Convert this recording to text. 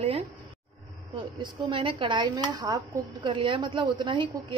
हैं। तो इसको मैंने कढ़ाई में हाफ कुक्ड कर लिया है, मतलब उतना ही कुक।